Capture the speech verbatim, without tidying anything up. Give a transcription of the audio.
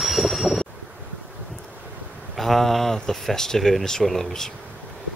Ah, the festive Ernest Willows.